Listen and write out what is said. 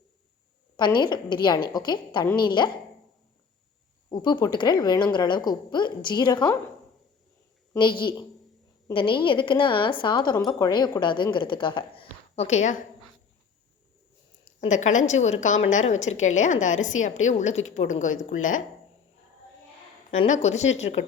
பன்னீர் biryani. Okay, தண்ணியில் உப்பு போட்டுக்கிறேன், வேணுங்கிற அளவுக்கு உப்பு, ஜீரகம், நெய். இந்த நெய் எதுக்குன்னா சாதம் ரொம்ப குழையக்கூடாதுங்கிறதுக்காக. ஓகேயா? அந்த களைஞ்சி ஒரு 1/4 மணி நேரம் வச்சுருக்கேன் இல்லையா, அந்த அரிசியை அப்படியே உள்ளே தூக்கி போடுங்க. இதுக்குள்ளே நல்லா கொதிச்சிட்டு இருக்கட்டும்.